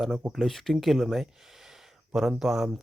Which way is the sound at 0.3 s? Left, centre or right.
Centre.